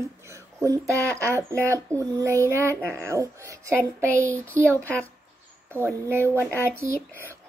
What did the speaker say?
คุณตาอาบน้ำอุ่นในหน้าหนาว ฉันไปเที่ยวพัก ผ่อนในวันอาทิตย์